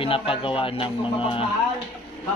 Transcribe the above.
Pinapagawa ng mga